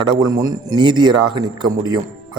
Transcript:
கடவுள் முன் நீதியராக நிற்க முடியும்.